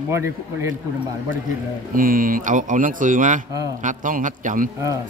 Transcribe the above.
บ่ได้เรียนคุณบาทบ่ได้คิดเลย เอาหนังสือมา เออ หัดท่องหัดจำ เออ